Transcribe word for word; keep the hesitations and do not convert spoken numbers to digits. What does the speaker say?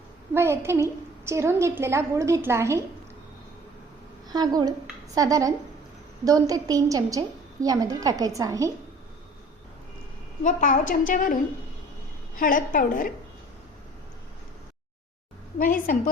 व येथे मी चिरून घेतलेला गूळ घेतला आहे. हा गूळ साधारण दोन ते तीन चमचे यामध्ये टाकायचा आहे व पाव चमच्यावरून हळद पावडर व हे संपूर्ण.